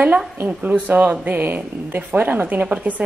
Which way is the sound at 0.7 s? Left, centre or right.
Right.